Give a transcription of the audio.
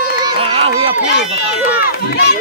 Ah, huya pulu, Bapak.